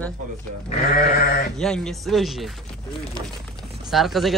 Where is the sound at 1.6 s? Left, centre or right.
Centre.